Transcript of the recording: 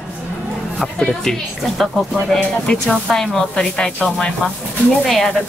アップルティー。ちょっとここで手帳タイムを取りたいと思います。家でやる。